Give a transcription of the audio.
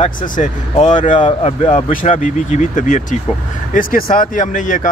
Access है और बुशरा बीबी की भी तबीयत ठीक हो। इसके साथ ही हमने ये कहा।